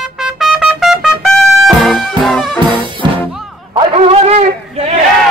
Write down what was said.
Are you ready? Yeah!